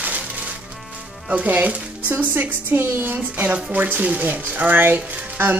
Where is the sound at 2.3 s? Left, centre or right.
Right.